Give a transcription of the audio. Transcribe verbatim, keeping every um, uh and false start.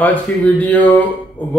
आज की वीडियो।